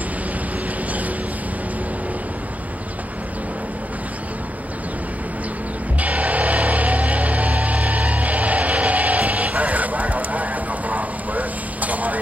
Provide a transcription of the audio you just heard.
Negative. I have no problem with it. Somebody.